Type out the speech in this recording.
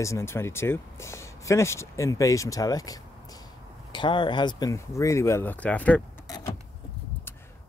2022. Finished in beige metallic. Car has been really well looked after.